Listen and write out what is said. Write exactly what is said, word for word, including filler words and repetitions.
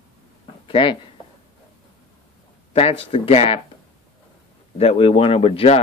Okay, that's the gap that we want to adjust.